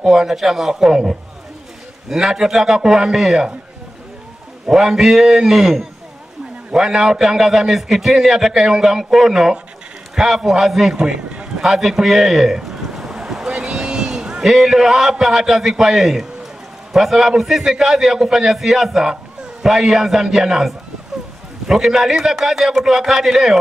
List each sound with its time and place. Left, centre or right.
0.0 s a man's voice: centre
4.6 s a man's voice: centre
11.0 s speech: centre
11.6 s a man's voice: centre